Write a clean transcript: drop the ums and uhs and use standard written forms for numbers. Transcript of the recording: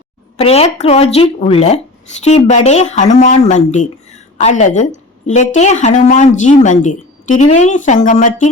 பிரயாக்ராஜில் உள்ள ஸ்ரீ படே ஹனுமான் மந்திர் அல்லது லெத்தே ஹனுமான் ஜி மந்திர் திரிவேணி சங்கமத்தில்.